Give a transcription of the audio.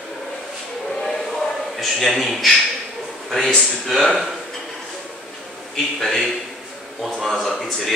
És ugye nincs réztükör, itt pedig ott van az a pici.